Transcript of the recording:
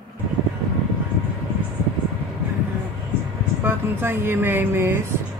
Badımcan yeməyimiz.